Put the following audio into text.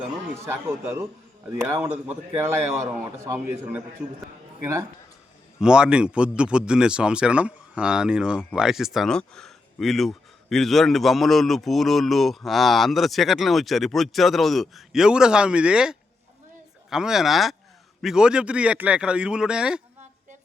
మీరు షాక్ అవుతారు. అది ఎలా ఉంటుంది, మొత్తం కేరళ వ్యవహారం అనమాట. స్వామి చేసిన ఇప్పుడు చూపిస్తాను, ఓకేనా? మార్నింగ్ పొద్దున్నే స్వామి శరణం. నేను వాయిస్ ఇస్తాను. వీళ్ళు వీళ్ళు చూడండి, బొమ్మలోళ్ళు, పూలోళ్ళు, అందరూ చీకట్లోనే వచ్చారు. ఇప్పుడు వచ్చారో తెలియదు. ఏ ఊరా స్వామి ఇది? ఖమ్మమేనా? మీకు ఎవరు చెప్తారు ఎట్లా ఎక్కడ ఇరువులు ఉన్నాయని?